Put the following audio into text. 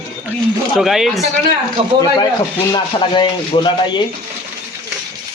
So guys, खपून नाथा लागलाय गोलाटा ये.